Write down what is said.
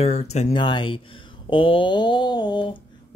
Tonight. Oh.